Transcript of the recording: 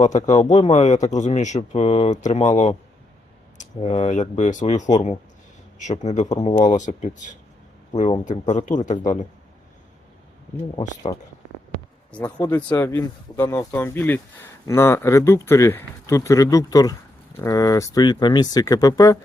Така обойма, я так розумію, щоб тримало якби свою форму, щоб не деформувалося під впливом температури і так далі. Ну, ось так. Знаходиться він у даному автомобілі на редукторі. Тут редуктор стоїть на місці КПП.